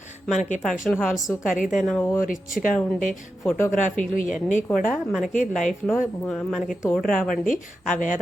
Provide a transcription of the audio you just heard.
మనకి function halls, ఖరీదైన రిచ్గా ఉండే ఫోటోగ్రఫీలు ఇవన్నీ కూడా మనకి లైఫ్లో మనకి తోడు రావండి. ఆ వేద.